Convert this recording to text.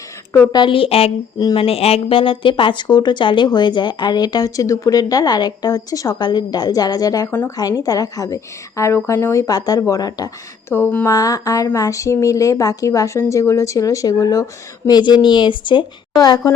Totally এক বেলাতে 5 কৌটো চালে হয়ে যায়। আর এটা হচ্ছে দুপুরের ডাল, আর একটা হচ্ছে সকালের ডাল। যারা যারা এখনও খায়নি তারা খাবে। আর ওখানে ওই পাতার বড়াটা। তো মা আর মাসি মিলে বাকি বাসন যেগুলো ছিল সেগুলো মেজে নিয়ে এসছে। তো এখন।